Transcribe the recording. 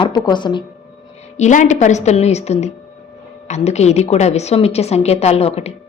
మార్పు కోసమే ఇలాంటి పరిస్థితులను ఇస్తుంది. అందుకే ఇది కూడా విశ్వం ఇచ్చే సంకేతాల్లో ఒకటి.